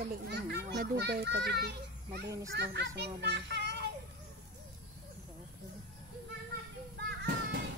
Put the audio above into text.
Dali lang. Madugay pa didi. Malinis na ulit sa mga luyo. Okay.